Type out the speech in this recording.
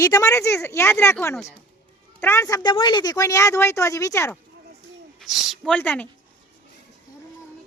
એ તમારે જ યાદ રાખવાનું છે. ત્રણ શબ્દ બોલી હતી, કોઈને યાદ હોય તો હજી વિચારો. બોલતા નહીં.